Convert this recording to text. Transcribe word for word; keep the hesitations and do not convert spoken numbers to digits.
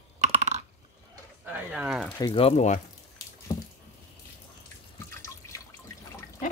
Hay gớm luôn rồi.